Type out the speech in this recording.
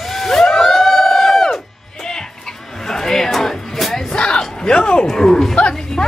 Yeah. You guys up. Yo! Look.